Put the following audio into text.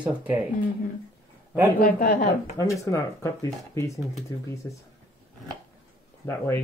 Of cake. That Like I have. I'm just gonna cut this piece into two pieces. That way.